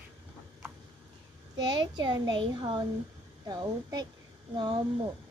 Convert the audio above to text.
這像你看到的，我們。